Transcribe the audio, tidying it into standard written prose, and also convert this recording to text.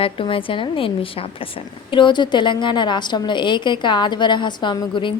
Back to my channel. నేను మీ షా ప్రసన్న. ఈరోజు తెలంగాణ రాష్ట్రంలో ఏకైక ఆదివరాహ స్వామి గురించి.